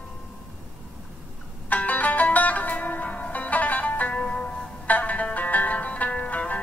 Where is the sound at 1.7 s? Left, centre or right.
Left.